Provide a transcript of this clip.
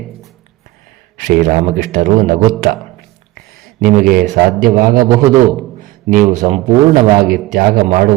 ಶ್ರೀರಾಮಕೃಷ್ಣರು ನಗುತ್ತ, ನಿಮಗೆ ಸಾಧ್ಯವಾಗಬಹುದು. ನೀವು ಸಂಪೂರ್ಣವಾಗಿ ತ್ಯಾಗ.